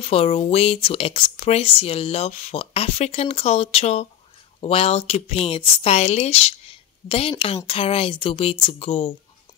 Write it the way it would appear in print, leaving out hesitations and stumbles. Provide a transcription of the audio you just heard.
For a way to express your love for African culture while keeping it stylish, then Ankara is the way to go.